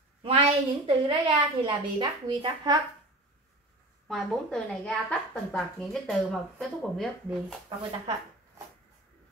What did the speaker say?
Ngoài những từ đó ra thì là bị bắt quy tắc hết. Ngoài bốn từ này ra, tất tần tật những cái từ mà kết thúc bằng 비읍 bị bắt quy tắc hết.